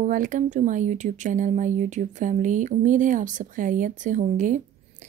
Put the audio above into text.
Welcome to my YouTube channel, my YouTube family. उम्मीद है आप सब खैरियत से होंगे।